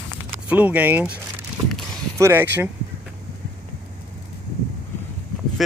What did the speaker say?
Flu games, Footaction.